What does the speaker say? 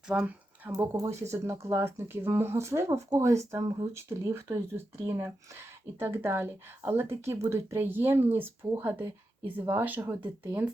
Або когось із однокласників, можливо, в когось там учителів хтось зустріне і так далі. Але такі будуть приємні спогади із вашого дитинства.